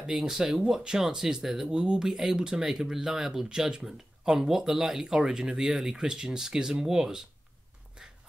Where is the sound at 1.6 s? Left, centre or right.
Right.